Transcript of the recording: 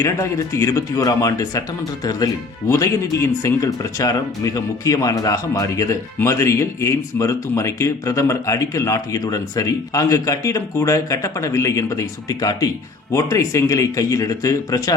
2021ஆம் ஆண்டு சட்டமன்ற தேர்தலில் உதயநிதியின் செங்கல் பிரச்சாரம் மிக முக்கியமானதாக மாறியது. மதுரையில் எய்ம்ஸ் மருத்துவமனைக்கு பிரதமர் அடிக்கல் நாட்டியதுடன் சரி, அங்கு கட்டிடம் கூட கட்டப்படவில்லை என்பதை சுட்டிக்காட்டி ஒற்றை செங்கலை கையில் எடுத்து பிரச்சாரம்.